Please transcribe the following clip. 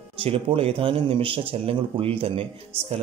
ചിലപ്പോൾ ഏതാനും നിമിഷ ചലനങ്ങൾക്കുള്ളിൽ തന്നെ.